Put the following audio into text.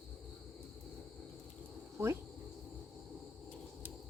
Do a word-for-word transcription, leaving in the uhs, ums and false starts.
Oi?